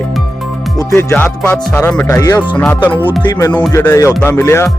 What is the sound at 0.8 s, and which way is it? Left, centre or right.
Speech, centre.